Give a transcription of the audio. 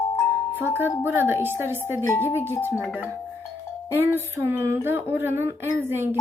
Fakat burada işler istediği gibi gitmedi. En sonunda oranın en zengin